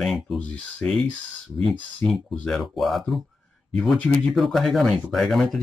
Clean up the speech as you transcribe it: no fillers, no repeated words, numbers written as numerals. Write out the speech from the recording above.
406, 2504, e vou dividir pelo carregamento. O carregamento é